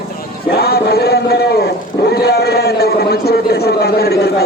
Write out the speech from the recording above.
గ్రామ ప్రజలందరూ పూజారులే అనే ఒక మంచి ఉద్దేశంతో అందరినీ.